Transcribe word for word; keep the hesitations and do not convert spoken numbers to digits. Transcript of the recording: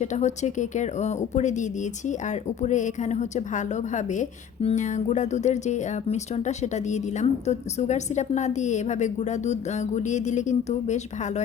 সেটা হচ্ছে কেকের উপরে দিয়ে দিয়েছি। আর উপরে এখানে হচ্ছে ভালোভাবে গুঁড়া দুধের যে মিশ্রণটা সেটা দিয়ে দিলাম। তো সুগার সিরাপ না দিয়ে এভাবে গুঁড়া দুধ গুলিয়ে দিলে কিন্তু বেশ ভালো।